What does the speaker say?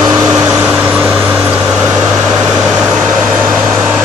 (no speech)